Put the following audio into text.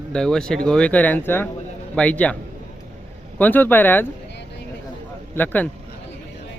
दैवत शेठ गोवेकर यांचा बाईजा. कोणसोबत पाहिजे आज? लखन.